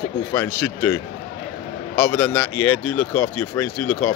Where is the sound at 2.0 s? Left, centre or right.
Centre.